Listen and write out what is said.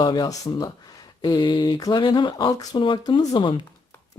Klavye aslında. Klavyenin hemen alt kısmına baktığımız zaman.